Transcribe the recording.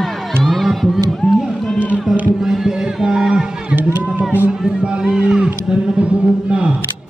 Salah pengertian tadi antar pemain BRK, jadi bertambah poin kembali dari nomor punggung 6.